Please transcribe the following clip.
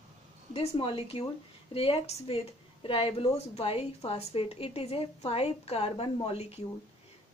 This molecule reacts with ribulose biphosphate. It is a 5-carbon molecule.